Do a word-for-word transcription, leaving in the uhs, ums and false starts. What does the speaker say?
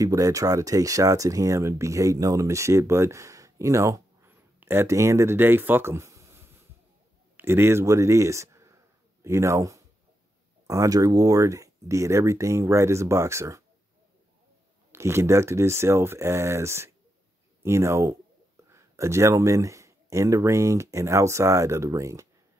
People that try to take shots at him and be hating on him and shit. But, you know, at the end of the day, fuck them. It is what it is. You know, Andre Ward did everything right as a boxer. He conducted himself as, you know, a gentleman in the ring and outside of the ring.